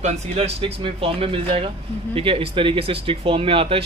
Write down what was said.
Concealer sticks में form में मिल जाएगा, ठीक है, इस तरीके से स्टिक फॉर्म में आता है।